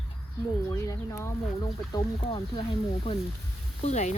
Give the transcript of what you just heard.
หมูนี่แหละพี่น้อง หมูลงไปต้มก่อนเพื่อให้หมูเพิ่นเปื่อย.